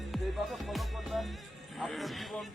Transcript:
সেইভাবে ফলো করবেন, আপনার জীবন।